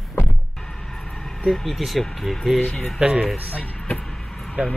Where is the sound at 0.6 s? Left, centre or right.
Centre.